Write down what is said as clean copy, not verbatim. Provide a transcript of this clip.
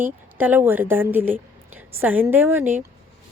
त्याला वरदान दिले. सायंदेवाने.